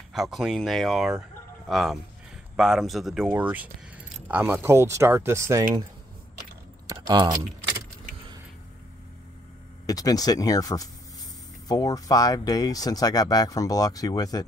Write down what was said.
How clean they are. Bottoms of the doors. I'm a cold start this thing. It's been sitting here for 4 or 5 days since I got back from Biloxi with it.